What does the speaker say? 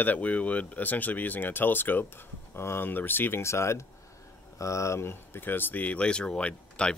That we would essentially be using a telescope on the receiving side because the laser will